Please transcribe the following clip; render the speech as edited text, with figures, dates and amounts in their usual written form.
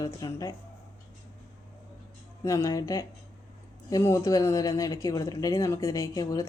കൊടുത്തിട്ടുണ്ട്. നന്നായിട്ട് ഇത് മൂത്ത് വരുന്നത് വരെ ഒന്ന് ഇളക്കി കൊടുത്തിട്ടുണ്ട്. ഇനി നമുക്കിതിലേക്ക് ഒരു